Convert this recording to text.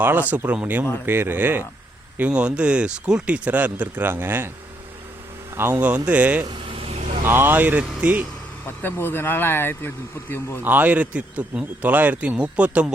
பாலசுப்ரமணியம்னு பேர். இவங்க வந்து ஸ்கூல் டீச்சராக இருந்திருக்கிறாங்க. அவங்க வந்து 19 1939 1939.